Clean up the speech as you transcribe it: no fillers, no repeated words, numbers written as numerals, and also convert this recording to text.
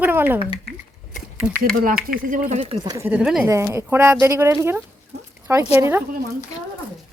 করে মারলে হবে না। সে লাস্টে এসেছে বলে তাকে খেতে দেবে না। খোঁড়া দেরি করে এলি কেন? সবাই খেয়ে নিল। করে মানুষ।